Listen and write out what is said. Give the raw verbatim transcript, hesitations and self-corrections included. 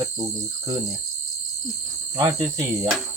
ตูคืนเนี่ย ร้อยที่สี่อ่ะ.